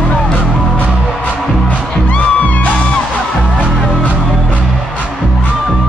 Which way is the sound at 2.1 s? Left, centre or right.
Left.